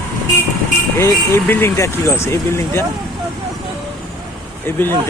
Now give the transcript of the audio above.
এই বিল্ডিংটা কি আছে? এই বিল্ডিংটা।